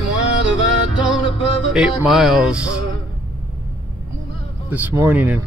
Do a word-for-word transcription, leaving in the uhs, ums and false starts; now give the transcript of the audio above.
Eight miles this morning in